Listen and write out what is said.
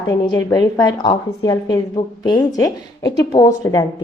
নিজের verified official Facebook পেজে একটি পোস্ট দেন।